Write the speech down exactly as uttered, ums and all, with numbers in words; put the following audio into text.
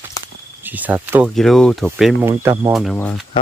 Chỉ sao tôi kia đâu thổ bên mong ta mò nữa mà.